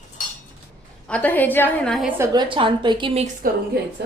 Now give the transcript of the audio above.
आता हे जे आहे ना, हे सगळं छानपैकी मिक्स करून घ्यायचं.